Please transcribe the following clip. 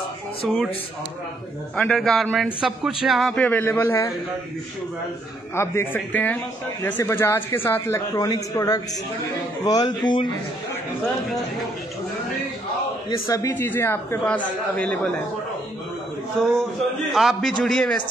Suits, undergarment, सब कुछ यहाँ पे अवेलेबल है। आप देख सकते हैं, जैसे बजाज के साथ इलेक्ट्रॉनिक्स प्रोडक्ट्स, वर्लपूल, ये सभी चीज़ें आपके पास अवेलेबल हैं। तो आप भी जुड़िए वेस्ट।